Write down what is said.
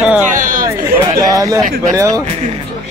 और क्या हाल है? बढ़िया हो?